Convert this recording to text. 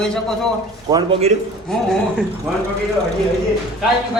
જોઈ શકો છો. કોણ પકડ્યું? હું. કોણ પકડ્યું? હજી હજી. કાંઈ.